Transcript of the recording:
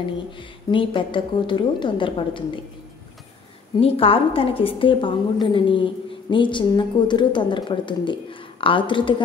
నీ పెద్ద కూతురు తొందరపడుతుంది. నీ కారు తనకిస్తే బాగుండునని నీ చిన్న కూతురు తొందరపడుతుంది. ఆతృతగా.